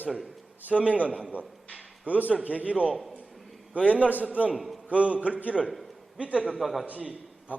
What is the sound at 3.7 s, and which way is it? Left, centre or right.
Speech, right.